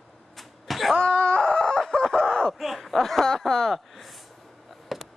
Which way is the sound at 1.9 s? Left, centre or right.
Centre.